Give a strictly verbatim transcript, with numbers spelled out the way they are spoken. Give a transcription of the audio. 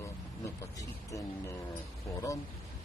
Μεταξύ των χωρών.